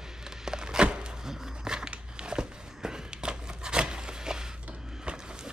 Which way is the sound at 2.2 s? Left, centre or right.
Right.